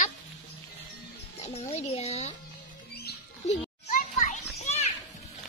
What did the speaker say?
Tak mau dia.